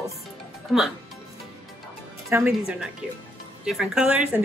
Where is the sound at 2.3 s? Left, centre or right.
Centre.